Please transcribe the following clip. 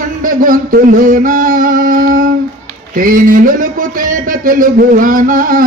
గొంతులోనా, తేనెలుకు తేట తెలుగువానా.